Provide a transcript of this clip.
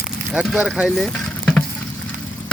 একবার খাইলে।